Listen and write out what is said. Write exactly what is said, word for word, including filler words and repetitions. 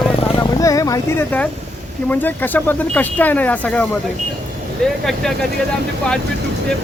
दादा म्हणजे हे माहिती देत आहेत की म्हणजे कशा पद्धतीने कष्ट आहे ना या सगळ्यामध्ये. लय कष्ट, कधी कधी आमची पाठपीठ दुखते.